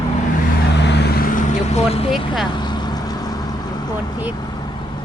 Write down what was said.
อยู่โคนพริกค่ะ อยู่โคนพริก